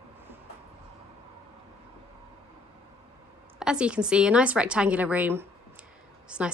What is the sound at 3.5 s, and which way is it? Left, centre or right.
Speech, centre.